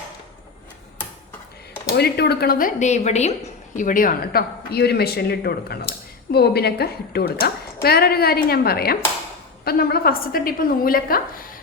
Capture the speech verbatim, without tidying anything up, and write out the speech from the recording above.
ഓയിലിട്ട് കൊടുക്കണത് ദേ ഇവിടെയും ഇവിടെയുമാണ് കേട്ടോ, ഈ ഒരു മെഷീനിൽ ഇട്ട് കൊടുക്കണത്. ബോബിനൊക്കെ ഇട്ട് കൊടുക്കാം. വേറൊരു കാര്യം ഞാൻ പറയാം. അപ്പം നമ്മൾ ഫസ്റ്റത്തെ ടിപ്പ് നൂലൊക്കെ.